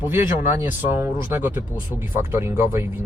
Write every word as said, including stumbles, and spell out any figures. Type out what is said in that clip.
Odpowiedzią na nie są różnego typu usługi faktoringowe i.